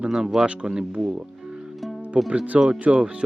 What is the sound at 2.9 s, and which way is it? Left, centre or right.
Speech, right.